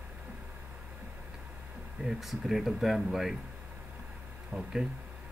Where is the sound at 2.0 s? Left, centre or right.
Centre.